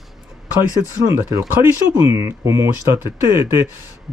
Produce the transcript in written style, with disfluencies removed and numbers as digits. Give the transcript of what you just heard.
解説するんだけど、仮処分を申し立てて、で、